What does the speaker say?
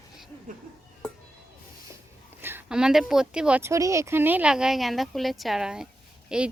আমাদের প্রতি বছরই এখানেই লাগায় গাঁদা ফুলের চারা। এই।